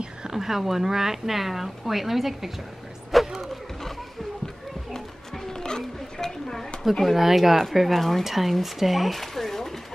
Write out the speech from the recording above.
I have one right now. Wait, let me take a picture of it first. Look what I got for Valentine's Day.